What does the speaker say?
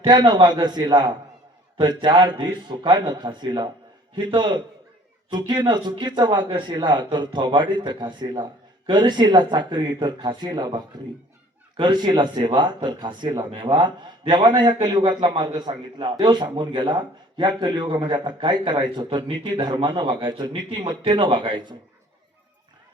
त्यानं वागसीला तर चार दिवस सुखानं खासीला. हित चुकीनं चुकीचं वागसीला तर थोबाडीत खासीला. करशीला चाकरी तर खासीला भाकरी, करशीला सेवा तर खासीला मेवा. देवानं ह्या कलियुगातला मार्ग सांगितला. देव सांगून गेला, या कलियुगामध्ये आता काय करायचं तर नीती धर्मानं वागायचं, नीतिमत्तेनं वागायचं.